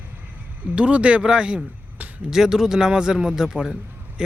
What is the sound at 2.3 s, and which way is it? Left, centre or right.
A man's voice, centre.